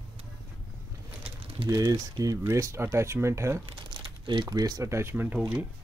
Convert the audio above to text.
ये इसकी waste attachment है, एक वेस्ट अटैचमेंट होगी।